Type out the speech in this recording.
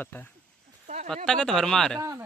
पत्ता का तो भरमार है।